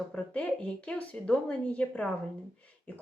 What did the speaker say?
Про те, яке усвідомлення є правильним і.